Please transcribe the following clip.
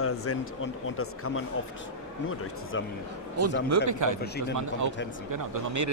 Sind und das kann man oft nur durch Und Zusammentreffen von verschiedenen Möglichkeiten, dass man Kompetenzen. Auch, genau, dass man mehrere